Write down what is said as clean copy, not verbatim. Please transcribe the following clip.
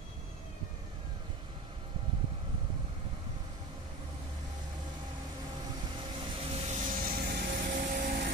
(no speech)